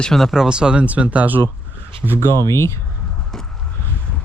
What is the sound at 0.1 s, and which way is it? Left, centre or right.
Speech, centre.